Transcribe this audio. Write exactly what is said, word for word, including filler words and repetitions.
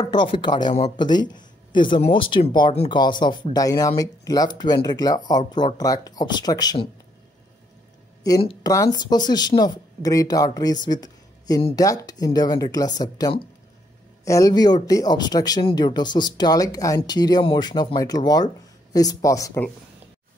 Hypertrophic cardiomyopathy is the most important cause of dynamic left ventricular outflow tract obstruction. In transposition of great arteries with intact interventricular septum, L V O T obstruction due to systolic anterior motion of mitral valve is possible.